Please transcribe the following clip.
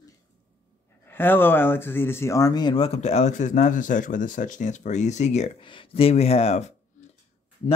Hello, Alex's EDC Army, and welcome to Alex's Knives and Such, where the such stands for EDC gear. Today we have